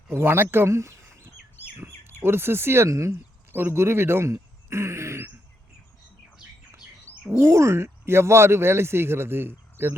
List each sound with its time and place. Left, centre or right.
0.1 s speech: right
2.2 s speech: right
2.9 s speech: right
3.5 s speech: right
7.1 s bird: left
7.4 s speech: right